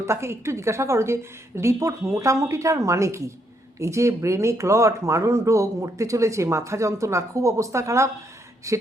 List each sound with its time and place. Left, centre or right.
0.0 s speech: right